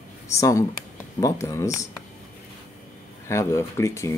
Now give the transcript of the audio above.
Some buttons have a clicking